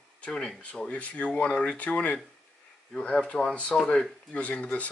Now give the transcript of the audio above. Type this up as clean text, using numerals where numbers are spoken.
tuning. So if you want to retune it, you have to unsolder it using the